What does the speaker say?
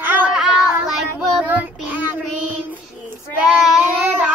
Out like whipping cream. She spread it.